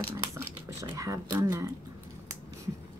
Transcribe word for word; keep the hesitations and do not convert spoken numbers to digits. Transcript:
Myself, which I have done that.